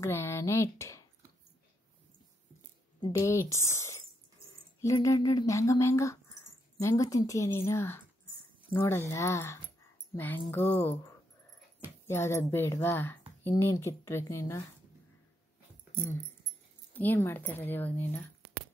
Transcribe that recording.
Granite, dates. ಇಲ್ಲ ನೋಡಿ ನೋಡಿ, mango mango mango ತಿಂತೀಯ ನೀನು? ನೋಡಲ್ಲ ಮ್ಯಾಂಗೋ ಯಾವುದಾದ್ರು ಬೇಡವಾ? ಇನ್ನೇನು ಕಿತ್ಬೇಕು ನೀನು? ಏನು ಮಾಡ್ತಾಯಿರೋದು ಇವಾಗ ನೀನು?